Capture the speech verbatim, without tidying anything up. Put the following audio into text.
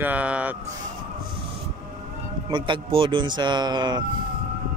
Uh, magtagpo doon sa.